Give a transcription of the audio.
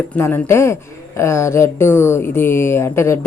చెప్తున్నానంటే రెడ్ ఇది అంటే రెడ్.